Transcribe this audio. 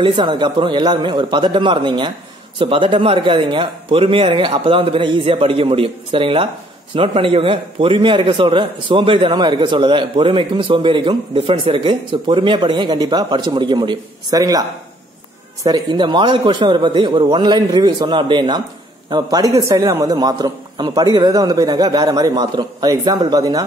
Release ஆனதுக்கப்புறம் எல்லாருமே ஒரு பதட்டமாக இருந்தீங்க. ஸோ பதட்டமாக இருக்காதீங்க, பொறுமையாக இருங்க. அப்போ தான் வந்து பார்த்தீங்கன்னா ஈஸியாக படிக்க முடியும். சரிங்களா? நோட் பண்ணிக்கோங்க, பொறுமையாக இருக்க சொல்கிறேன், சோம்பேறித்தனமாக இருக்க சொல்லலை. பொறுமைக்கும் சோம்பேறிக்கும் டிஃப்ரென்ஸ் இருக்குது. ஸோ பொறுமையாக படிங்க, கண்டிப்பாக படித்து முடிக்க முடியும். சரிங்களா? சரி, இந்த மாடல் கொஸ்டின் பற்றி ஒரு one line review சொன்னோம் அப்படின்னா, நம்ம படிக்கிற ஸ்டைல நம்ம வந்து மாற்றுறோம். நம்ம படிக்கிற விதத்தை வந்து போயினாக்கா வேற மாதிரி மாற்றுறோம். அது எக்ஸாம்பிள் பார்த்தீங்கன்னா,